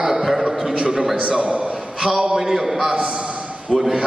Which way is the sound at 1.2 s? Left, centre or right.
Right.